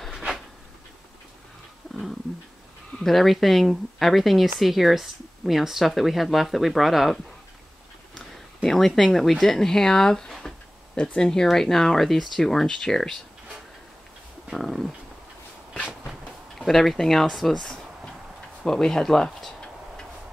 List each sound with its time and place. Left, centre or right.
3.0 s speech: centre
8.6 s speech: centre
14.5 s speech: centre
15.9 s a sound: centre
18.6 s tick-tock: centre